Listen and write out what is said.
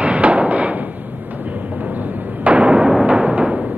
(no speech)